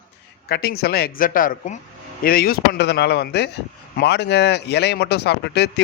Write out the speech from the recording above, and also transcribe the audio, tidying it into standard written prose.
Cuttings எல்லாம் எக்ஸாக்டாக இருக்கும். இதை யூஸ் பண்ணுறதுனால வந்து மாடுங்க இலையை மட்டும் சாப்பிட்டுட்டு.